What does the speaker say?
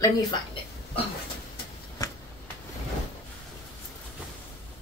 Let me find it. Oh.